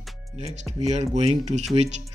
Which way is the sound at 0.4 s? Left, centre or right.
Right.